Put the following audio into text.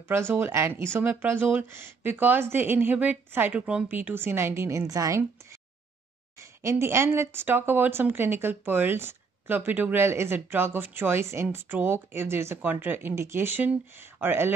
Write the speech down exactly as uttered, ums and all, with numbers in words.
Omeprazole and esomeprazole because they inhibit cytochrome P two C nineteen enzyme. In the end, let's talk about some clinical pearls. Clopidogrel is a drug of choice in stroke if there is a contraindication or allergy.